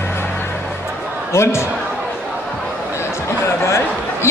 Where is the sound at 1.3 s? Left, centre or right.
Left.